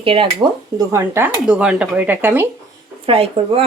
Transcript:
রাখবো 2 ঘন্টা। 2 ঘন্টা পরে এটাকে আমি ফ্রাই করব।